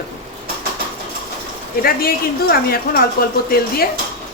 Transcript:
এটা দিয়ে কিন্তু আমি এখন অল্প অল্প তেল দিয়ে।